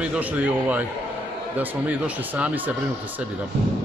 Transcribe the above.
Mi došli sami se brinuti o sebi. Da.